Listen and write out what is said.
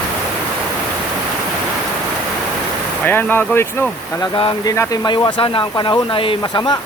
Ayan mga gawiks, no, talagang hindi natin maiwasan na ang panahon ay masama.